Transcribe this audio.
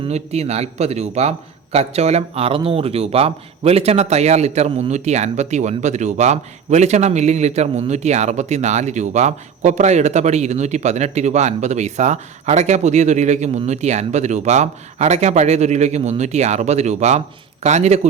340 രൂപ. കച്ചോലം 600 രൂപ. വെളിച്ചെണ്ണ തയ്യാർ ലിറ്റർ 359 രൂപ. വെളിച്ചെണ്ണ മില്ലിംഗ് ലിറ്റർ 364 രൂപ. കൊപ്ര എടുത്തപടി 218 രൂപ 50 പൈസ. അടയ്ക്ക പുതിയ തൊടിയിലേക്ക് 350 രൂപ. അടയ്ക്ക പഴയ തൊടിയിലേക്ക് 360 രൂപ. കാഞ്ഞിരക്കുരു.